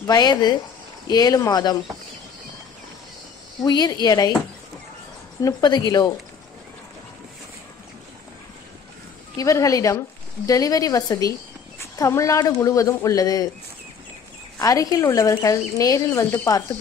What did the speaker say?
வயது 7 மாதம். உயிர் எடை 30 கிலோ. இவர்களிடம் டெலிவரி வசதி தமிழ்நாடு முழுவதும் உள்ளது. அருகில் உள்ளவர்கள் நேரில் வந்து பார்த்து.